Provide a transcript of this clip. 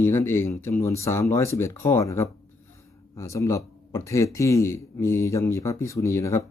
นั่นเองจำนวน 311 ข้อนะครับ สำหรับประเทศที่ยังมีพระภิกษุณีนะครับ